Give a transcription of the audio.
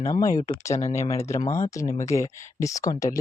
ನಮ್ಮ YouTube channel name ಹೇಳಿದರೆ ಮಾತ್ರ ನಿಮಗೆ ಡಿಸ್ಕೌಂಟಲ್ಲಿ.